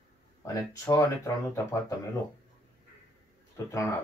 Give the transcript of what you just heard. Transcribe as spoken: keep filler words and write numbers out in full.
અને છ અને ત્રણનો તફાવત તમે લો તો ત્રણ આવે.